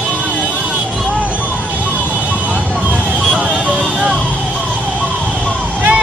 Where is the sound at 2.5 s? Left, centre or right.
Right.